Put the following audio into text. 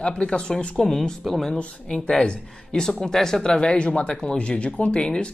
Aplicações comuns, pelo menos em tese. Isso acontece através de uma tecnologia de containers.